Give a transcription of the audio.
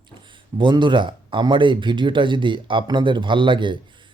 বন্ধুরা, আমার এই ভিডিওটা যদি আপনাদের ভাল লাগে।